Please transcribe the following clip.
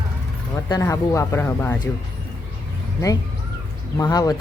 વતન હાબુ વાપરે હબા હજુ નહીં મહાવતન.